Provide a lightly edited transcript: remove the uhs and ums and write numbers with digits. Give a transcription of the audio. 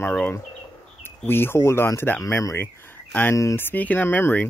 Around, we hold on to that memory. And speaking of memory,